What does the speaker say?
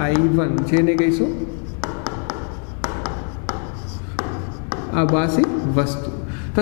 I1, જેને કહીશું આભાસી વસ્તુ.